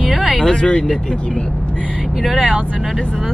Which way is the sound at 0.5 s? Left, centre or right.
Centre.